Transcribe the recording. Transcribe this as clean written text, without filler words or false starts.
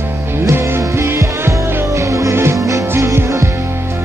Playing piano in the dim.